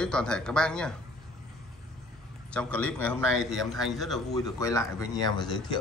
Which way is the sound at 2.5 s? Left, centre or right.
Centre.